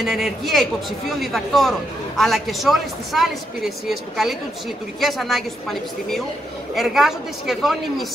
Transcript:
Ανεργία υποψηφίων διδακτόρων, αλλά και σε όλες τις άλλες υπηρεσίες που καλύπτουν τις λειτουργικές ανάγκες του Πανεπιστημίου, εργάζονται σχεδόν οι μισοί.